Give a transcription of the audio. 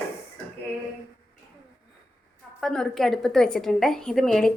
Okay, കപ്പ നുറുക്കി അടുപ്പത്ത് വെച്ചിട്ടുണ്ട്. ഇത് മേളിൽ.